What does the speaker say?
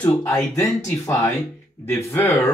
To identify the verb.